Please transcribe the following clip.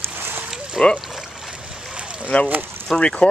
Whoa. Now for recording.